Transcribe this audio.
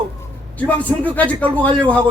지방선거까지 끌고 가려고 하고.